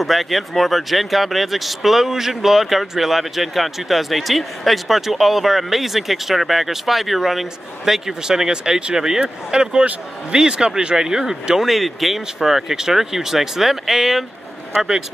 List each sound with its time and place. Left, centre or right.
0.0 s speech: centre